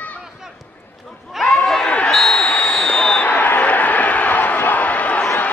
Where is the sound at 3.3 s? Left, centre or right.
Left.